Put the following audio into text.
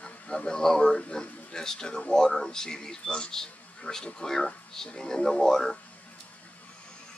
I've been lower than this to the water and see these boats crystal clear sitting in the water.